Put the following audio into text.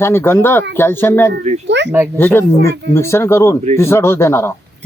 आणि गंधक, कॅल्शियम हे जे मिश्रण करून तिसरा डोस देणार आहोत.